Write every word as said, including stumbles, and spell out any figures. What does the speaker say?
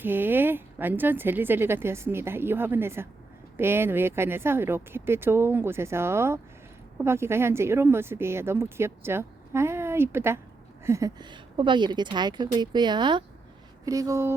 이렇게 완전 젤리젤리가 되었습니다. 이 화분에서 맨 위에 칸에서 이렇게 햇빛 좋은 곳에서 호박이가 현재 이런 모습이에요. 너무 귀엽죠? 아, 이쁘다. 호박이 이렇게 잘 크고 있고요. 그리고.